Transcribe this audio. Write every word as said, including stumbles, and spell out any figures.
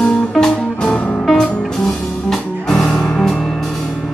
(no speech)